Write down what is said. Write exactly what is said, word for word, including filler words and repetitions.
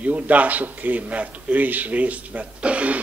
Júdásoké, mert ő is részt vett az Úr.